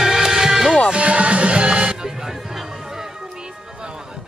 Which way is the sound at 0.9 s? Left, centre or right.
Right.